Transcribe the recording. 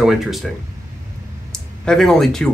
So interesting. Having only two